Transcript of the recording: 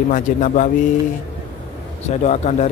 Masjid Nabawi. Saya doakan dari